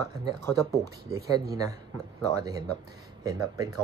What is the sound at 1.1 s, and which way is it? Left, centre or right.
Speech, centre.